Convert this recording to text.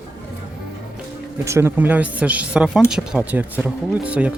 Якщо я не помиляюсь, це ж сарафан чи плаття, як це рахується, як